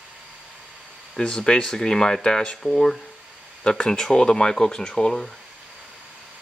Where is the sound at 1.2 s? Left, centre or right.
Left.